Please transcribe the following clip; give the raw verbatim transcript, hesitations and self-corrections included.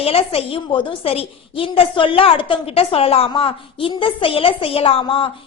செயலை செய்யும் போதும் சரி, இந்த சொல்ல அடுத்தவங்க கிட்ட சொல்லலாமா, இந்த செயலை செய்யலாமா?